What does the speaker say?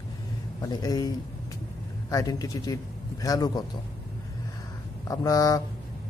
মানে এই আইডেন্টিটিটির ভ্যালু কত। আমরা।